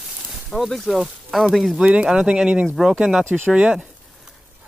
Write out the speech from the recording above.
I don't think so. I don't think he's bleeding. I don't think anything's broken. Not too sure yet.